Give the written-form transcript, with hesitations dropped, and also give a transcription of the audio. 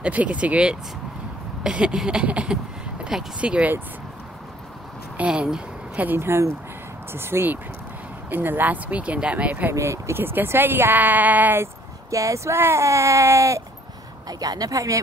A pack of cigarettes. A pack of cigarettes. And heading home to sleep in the last weekend at my apartment. Because guess what, you guys? Guess what? I got an apartment.